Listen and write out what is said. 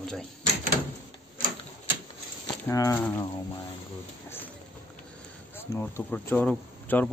যাই। Oh my goodness, snow তো পুরো চর চর।